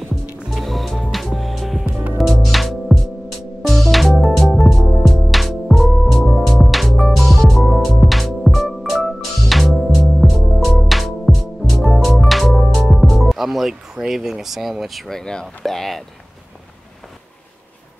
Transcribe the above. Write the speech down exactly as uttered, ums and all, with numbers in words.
I'm like craving a sandwich right now. Bad.